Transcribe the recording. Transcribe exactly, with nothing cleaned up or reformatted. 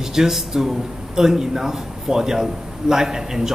It's just to earn enough for their life and enjoy.